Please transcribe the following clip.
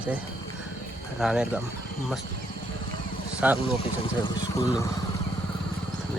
છે રાનેર ગામ, મસ્ત સારું લોકેશન છે સ્કૂલનું. તમે.